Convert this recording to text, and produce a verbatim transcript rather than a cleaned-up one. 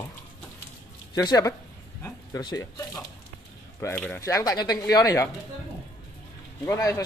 Jersey apa? Hah? Jersey ya? Sik kok. Bae bener. Sik aku tak nyuting liyane ya. Engko nek.